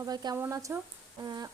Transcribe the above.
সবাই কেমন আছো?